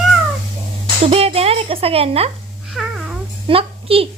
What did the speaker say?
तू भेळ देणार आहे का सगळ्यांना? नक्की.